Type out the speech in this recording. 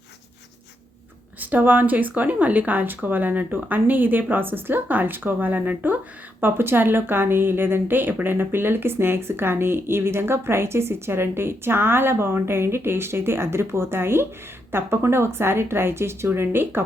Stove on చేసుకొని మళ్ళీ కాల్చుకోవాలన్నట్టు. అన్నీ ఇదే ప్రాసెస్లో కాల్చుకోవాలన్నట్టు. పప్పుచారులో కానీ లేదంటే ఎప్పుడైనా పిల్లలకి స్నాక్స్ కానీ ఈ విధంగా ఫ్రై చేసి ఇచ్చారంటే చాలా బాగుంటాయండి. టేస్ట్ అయితే అదిరిపోతాయి. తప్పకుండా ఒకసారి ట్రై చేసి చూడండి.